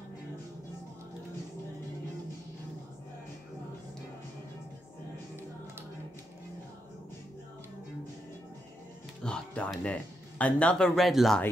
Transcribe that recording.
Oh, darn it. Another red light.